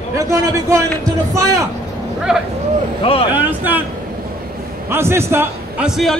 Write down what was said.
They're going to be going into the fire. Right. You understand? My sister, I see a